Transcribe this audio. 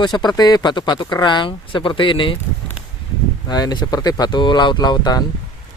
Seperti batu-batu kerang seperti ini. Nah, ini seperti batu laut-lautan.